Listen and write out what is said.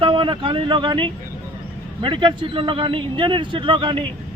శాతవాహన కాలేజీలో కానీ, మెడికల్ సీట్లలో కానీ, ఇంజనీరింగ్ సీట్లో కానీ.